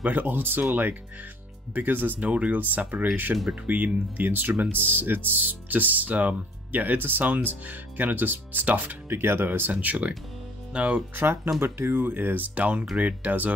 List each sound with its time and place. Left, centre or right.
0.0 s speech: right
2.1 s speech: right
11.1 s speech: right